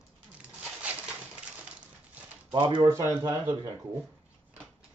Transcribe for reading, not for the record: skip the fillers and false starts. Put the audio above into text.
Bobby Orr signing times, that'd be kind of cool.